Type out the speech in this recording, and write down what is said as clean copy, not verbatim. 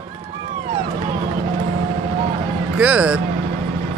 Good.